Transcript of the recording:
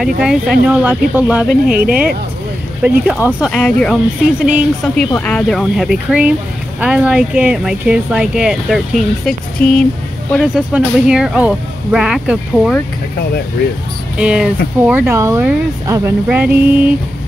You guys, I know a lot of people love and hate it, but you can also add your own seasoning. Some people add their own heavy cream. I like it. My kids like it. 13.16. What is this one over here? Oh, rack of pork. I call that ribs. Is $4, oven ready.